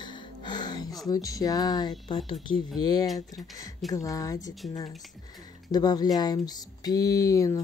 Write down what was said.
Излучает потоки ветра, гладит нас. Добавляем спину.